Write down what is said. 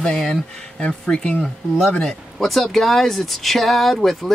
Van and freaking loving it. What's up, guys? It's Chad with